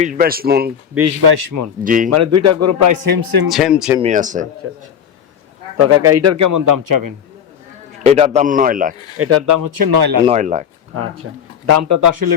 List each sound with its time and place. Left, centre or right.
0.0 s a man's voice: right
1.5 s speech: right
1.8 s a man's voice: right
2.0 s speech: right
3.5 s speech: centre
4.0 s a man's voice: right
4.6 s speech: right
8.0 s a man's voice: centre
9.1 s speech: right
9.5 s speech: right
10.2 s a man's voice: right
10.9 s speech: right